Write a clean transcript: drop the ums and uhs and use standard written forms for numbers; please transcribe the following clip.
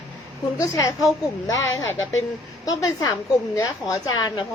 คุณก็แชร์เข้ากลุ่มได้ค่ะแต่ต้องเป็น3กลุ่มเนี้ยของอาจารย์นะ